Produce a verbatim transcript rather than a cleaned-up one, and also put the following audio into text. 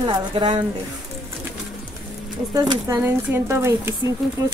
Las grandes. Estas están en ciento veinticinco, incluso.